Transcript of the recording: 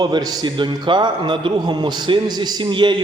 Поверсі донька, на другому син зі сім'єю.